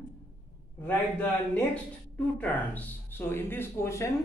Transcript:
Write the next two terms. So in this question,